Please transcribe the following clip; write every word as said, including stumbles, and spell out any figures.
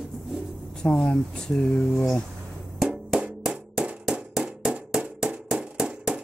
Time to uh,